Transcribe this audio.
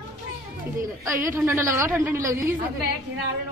अरे ठंडा ठंडा लग रहा, ठंड ठंडी लग रही है।